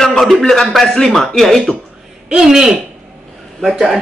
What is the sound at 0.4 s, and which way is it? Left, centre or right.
A man's voice, centre.